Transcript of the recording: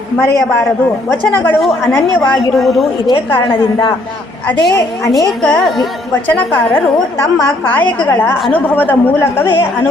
ಮರೆಯಬಾರದು. ವಚನಗಳು ಅನನ್ಯವಾಗಿರುವುದು ಇದೇ ಕಾರಣದಿಂದ. ಅದೇ ಅನೇಕ ವಚನಕಾರರು ತಮ್ಮ ಕಾಯಕಗಳ ಅನುಭವದ ಮೂಲಕವೇ.